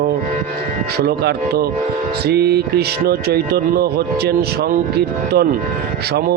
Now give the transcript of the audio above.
শ্লোকার্থ, শ্রীকৃষ্ণ চৈতন্য হচ্ছেন সংকীর্তন।